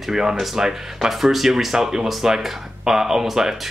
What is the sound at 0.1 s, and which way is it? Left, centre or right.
Speech, centre.